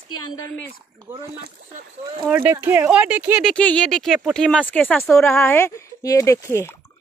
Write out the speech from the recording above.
के अंदर में गोरई माछ सब सोए। और देखिए, और देखिए, देखिए, ये देखिए, पुठी माछ कैसा सो रहा है, ये देखिए।